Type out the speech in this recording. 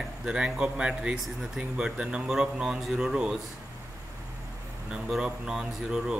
The rank of matrix is nothing but the number of non-zero rows, number of non-zero.